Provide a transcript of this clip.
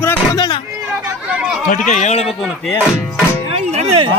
ಕಟ್ಟಿಗೆ ಹೇಳ್ಬೇಕು ಮತ್ತೆ.